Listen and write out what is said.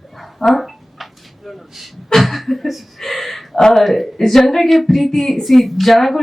ಜನರಿಗೆ ಪ್ರೀತಿ, ಸಿ, ಜನಗಳು.